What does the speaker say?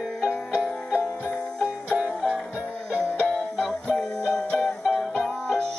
No quiero que te vayas.